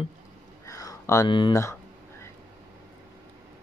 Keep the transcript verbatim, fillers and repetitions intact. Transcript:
On.